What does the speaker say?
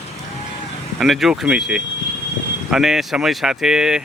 અને જોખમી છે અને સમય સાથે.